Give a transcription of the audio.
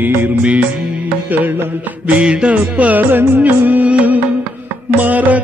നീർമിഴികളാൽ വിട പറഞ്ഞു.